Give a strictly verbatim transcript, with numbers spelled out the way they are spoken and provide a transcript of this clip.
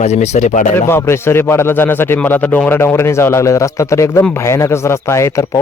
माझे मी सरी पाडायला. अरे बापरे, सरी पाडायला जाण्यासाठी मला तर डोंगरा डोंगराने जावं लागलं. रस्ता तर एकदम भयानकच रस्ता आहे. तर.